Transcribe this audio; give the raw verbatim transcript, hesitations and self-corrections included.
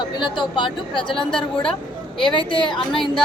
సభ్యులతో పాటు ప్రజలందరూ కూడా ఏవైతే అన్న ఇందా.